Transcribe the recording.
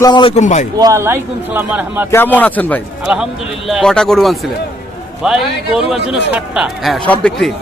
আসসালামু আলাইকুম ভাই। ওয়ালাইকুম সালাম ওয়া রাহমাতুল্লাহ। কেমন আছেন ভাই? আলহামদুলিল্লাহ। কটা গরু আনছিলেন? ভাই গরু আনছিল 7টা। হ্যাঁ, সব বিক্রি?